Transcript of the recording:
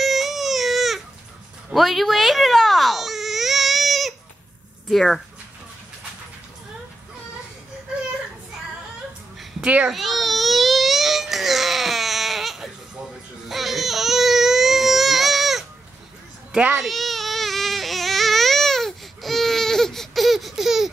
Well, you ate it all. Dear. Dear. Okay, so 12 inches a day is equal to what? Daddy.